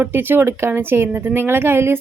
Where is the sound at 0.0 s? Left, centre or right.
Right.